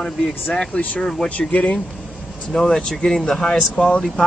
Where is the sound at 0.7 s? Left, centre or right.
Left.